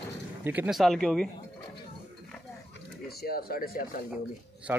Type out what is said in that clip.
ये कितने साल की होगी? ये 4.5 साल की होगी।